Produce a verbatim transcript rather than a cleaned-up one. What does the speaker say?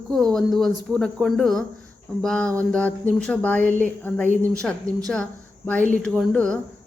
ಒಂದು ಒಂದು ಸ್ಪೂನ್ ಹಾಕ್ಕೊಂಡು ಬಾ ಒಂದು ಹತ್ತು ನಿಮಿಷ ಬಾಯಲ್ಲಿ, ಒಂದು ಐದು ನಿಮಿಷ ಹತ್ತು ನಿಮಿಷ ಬಾಯಲ್ಲಿ ಇಟ್ಕೊಂಡು.